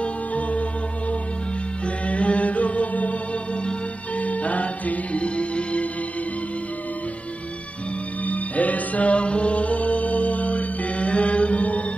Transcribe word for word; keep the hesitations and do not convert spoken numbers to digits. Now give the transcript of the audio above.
Te doy a ti. Es amor que el mundo.